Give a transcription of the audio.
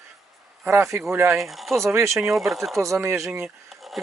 Графік гуляє. То завищені оберти, то занижені.